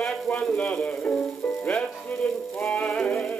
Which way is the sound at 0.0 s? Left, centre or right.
Centre.